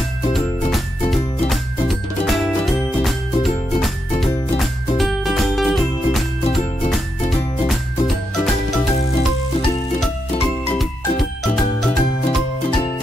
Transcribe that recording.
(no speech)